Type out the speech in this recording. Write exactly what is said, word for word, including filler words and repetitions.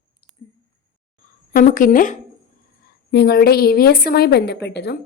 നമുക്കിന്ന് നിങ്ങളുടെ E V എസുമായി ബന്ധപ്പെട്ടതും.